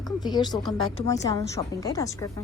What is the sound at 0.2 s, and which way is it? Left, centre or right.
A woman's voice, centre.